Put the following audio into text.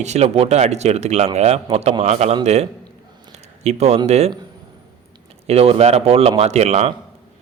மிக்சியில் போட்டு அடித்து எடுத்துக்கலாங்க மொத்தமாக கலந்து. இப்போ வந்து இதை ஒரு வேறு பவுலில் மாற்றிடலாம்.